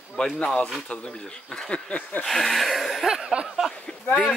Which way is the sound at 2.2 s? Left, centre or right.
Centre.